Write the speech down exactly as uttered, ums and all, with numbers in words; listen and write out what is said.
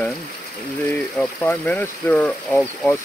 The uh, Prime Minister of